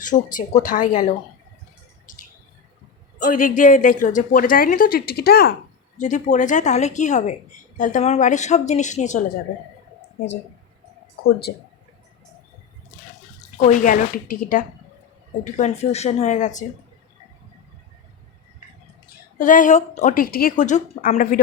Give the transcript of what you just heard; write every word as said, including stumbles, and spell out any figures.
শুকছে, কোথায় গেল? ওই দিক দিয়ে দেখলো যে পড়ে যায়নি তো টিকটিকিটা, যদি পড়ে যায় তাহলে কি হবে, তাহলে তো আমার বাড়ির সব জিনিস নিয়ে চলে যাবে। এই যে খুঁজছে কই গেল টিকটিকিটা, একটু কনফিউশন হয়ে গেছে। তো যাই হোক, ও টিকটিকি খুঁজুক, আমরা ভিডিও।